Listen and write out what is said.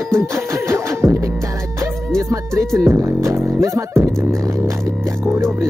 Нунчаки. Каратист, не смотрите на меня, не смотрите на меня, ведь я курю в.